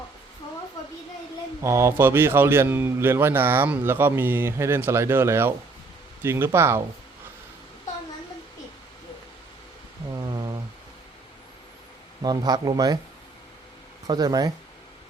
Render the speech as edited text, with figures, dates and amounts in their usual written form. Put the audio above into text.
เพราะว่าเฟอร์บี้ได้เล่น อ๋อเฟอร์บี้เขาเรียนว่ายน้ำแล้วก็มีให้เล่นสไลเดอร์แล้ว จริงหรือเปล่า ตอนนั้นมันปิดอยู่ เออ นอนพักรู้ไหม เข้าใจไหม